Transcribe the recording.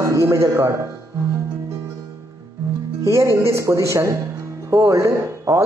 of E major chord. Here in this position, hold all